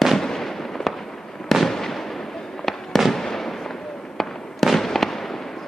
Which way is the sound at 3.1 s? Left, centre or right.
Centre.